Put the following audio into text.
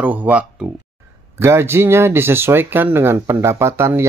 Waktu. Gajinya disesuaikan dengan pendapatan.